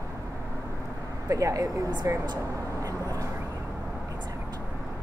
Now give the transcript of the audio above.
But yeah, it was very much like, and what are you exactly?